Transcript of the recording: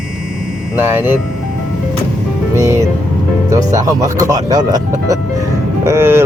นายนี่ มี สาวๆมาก่อนแล้วเหรอ เออ